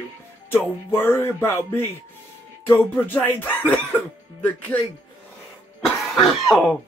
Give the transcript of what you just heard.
Don't worry about me. Go protect the king. Oh.